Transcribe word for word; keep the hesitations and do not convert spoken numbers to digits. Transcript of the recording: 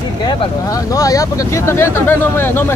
Ajá, no, allá, porque aquí también tal vez no me, no me